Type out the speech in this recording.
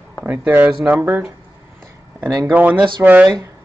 Right there is numbered. And then going this way,